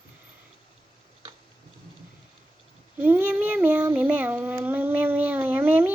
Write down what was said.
Meow meow meow meow meow meow meow meow meow.